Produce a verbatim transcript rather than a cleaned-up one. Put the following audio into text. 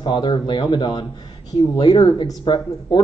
Father, Laomedon, he later expre- ordered.